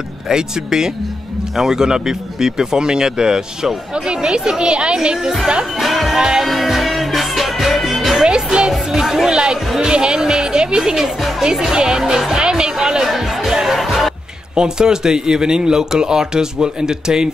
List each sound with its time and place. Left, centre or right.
0.3 s speech: right
4.9 s speech: right
5.8 s music: centre
6.1 s speech: centre
6.4 s music: centre
8.5 s music: right
9.0 s a sound: centre
9.3 s speech: right
12.4 s speech: right
13.0 s speech: centre
13.7 s music: centre
14.5 s speech: right